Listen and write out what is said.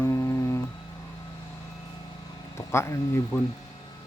Tuka ng ibon.